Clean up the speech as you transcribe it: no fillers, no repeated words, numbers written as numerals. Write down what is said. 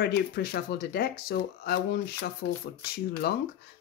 Already pre-shuffled the deck, so I won't shuffle for too long.